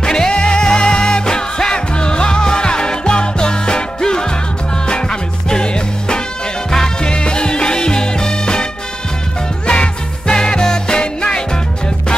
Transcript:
And every time, Lord, I walk the street, I'm as scared as I can be. Last Saturday night, as